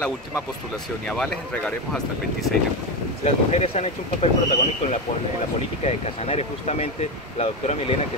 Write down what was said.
La última postulación y avales entregaremos hasta el 26 de junio. Las mujeres han hecho un papel protagónico en la política de Casanare, justamente la doctora Milena, que